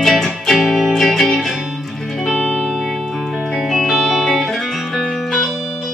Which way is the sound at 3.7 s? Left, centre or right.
Centre.